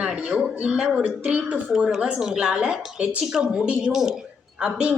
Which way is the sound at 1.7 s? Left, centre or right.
Centre.